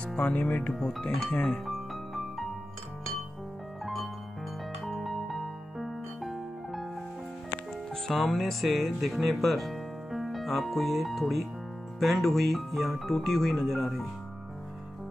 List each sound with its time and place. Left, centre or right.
0.0 s speech: left
1.7 s music: centre
4.8 s music: centre
8.1 s speech: centre